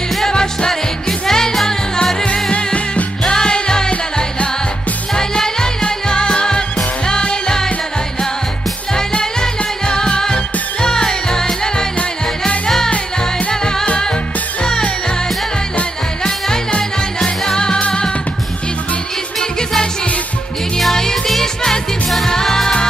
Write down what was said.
İzmir'le başlar en güzel anılarım. Lay lay lay lay lay lay lay lay lay lay lay lay lay lay lay lay lay lay lay lay lay lay lay lay lay lay lay lay lay lay lay lay lay lay lay lay lay. İzmir, İzmir güzel şehir, dünyayı değişmezdim sana.